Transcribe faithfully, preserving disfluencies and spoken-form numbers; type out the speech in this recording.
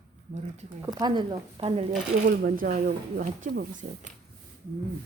뭐를 찍어요? 그 바늘로 바늘 요- 요걸 먼저 요, 요 한 집어보세요. 이렇게. 음.